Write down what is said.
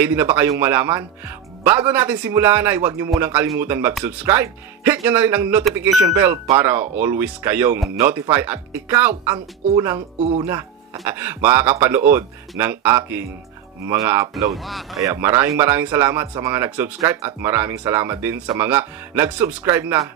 Ready na ba kayong malaman? Bago natin simulan ay huwag niyo munang kalimutan mag-subscribe. Hit nyo na rin ang notification bell para always kayong notify at ikaw ang unang-una makakapanood ng aking mga upload. Kaya maraming maraming salamat sa mga nag-subscribe at maraming salamat din sa mga nag-subscribe na.